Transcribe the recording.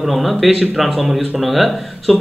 பண்ணுவாங்கன்னா face shift transformer use பண்ணுவாங்க. So.